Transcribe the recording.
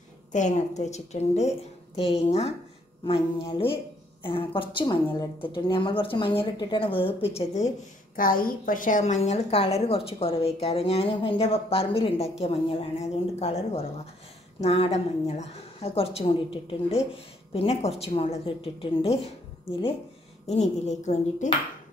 തേങ്ങ എടുത്ത് വെച്ചിട്ടുണ്ട്. തേങ്ങ, മഞ്ഞൾ, കുറച്ച് മഞ്ഞൾ എടുത്തിട്ടുണ്ട്. നമ്മൾ കുറച്ച് മഞ്ഞൾ ഇട്ടിട്ടാണ് വേവിപ്പിച്ചത് കായ്. പക്ഷേ മഞ്ഞൾ കളറ് കുറച്ച് കുറവേക്കാറ്. ഞാൻ എന്റെ പറമ്പിലുണ്ടാക്കിയ മഞ്ഞളാണ്, അതുകൊണ്ട് കളറ് കുറവാണ്. നാടൻ മഞ്ഞളാണ്. അത് കുറച്ചും കൂടി ഇട്ടിട്ടുണ്ട്. പിന്നെ കുറച്ച് മുളക് ഇട്ടിട്ടുണ്ട് ഇതിൽ. ഇനി ഇതിലേക്ക് വേണ്ടിയിട്ട്.